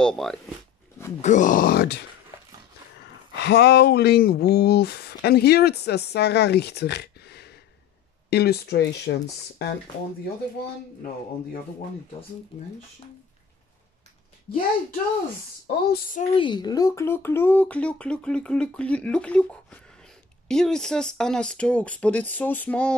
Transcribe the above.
Oh my God. Howling Wolf. And here it says Sarah Richter illustrations. And on the other one, no, on the other one it doesn't mention. Yeah, it does. Oh, sorry. Look, look, look, look, look, look, look, look, look. Here it says Anna Stokes, but it's so small.